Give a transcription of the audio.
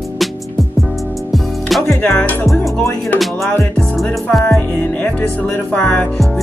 Okay guys, so we're gonna go ahead and allow that to solidify, and after it solidifies, we're